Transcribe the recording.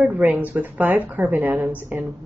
Rings with 5 carbon atoms and